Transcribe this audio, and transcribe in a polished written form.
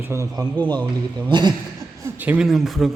저는 광고만 올리기 때문에 재밌는.